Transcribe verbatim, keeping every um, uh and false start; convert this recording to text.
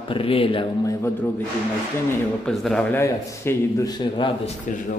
Апреля у моего друга день рождения. Его поздравляю от всей души, радости желаю.